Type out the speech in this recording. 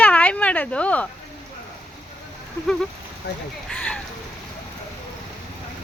Hi ಮಾಡೋದು.